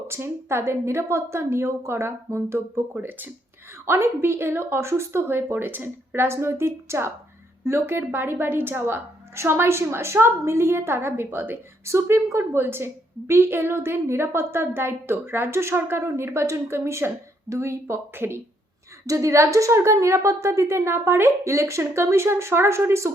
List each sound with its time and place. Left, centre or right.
0.1 s a woman's voice: right